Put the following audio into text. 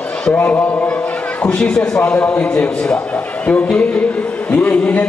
तो आप खुशी से स्वागत कीजिए उसका, क्योंकि ये।